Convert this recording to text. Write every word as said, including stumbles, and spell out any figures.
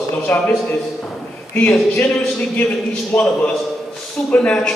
Don't y'all miss this. He has generously given each one of us supernatural.